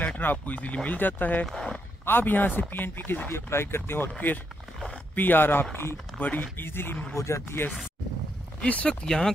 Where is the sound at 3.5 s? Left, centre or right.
Left.